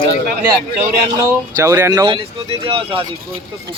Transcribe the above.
94. 94.